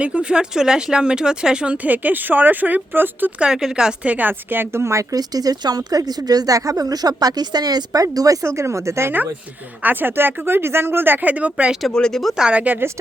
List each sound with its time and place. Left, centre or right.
0.0 s speech: centre
3.4 s speech: centre
4.0 s speech: right
5.1 s speech: right
8.4 s speech: right
9.8 s speech: right
11.9 s speech: centre
12.3 s speech: centre
12.5 s speech: right